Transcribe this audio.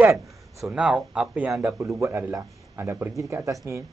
So now, apa yang anda perlu buat adalah anda pergi dekat atas ni.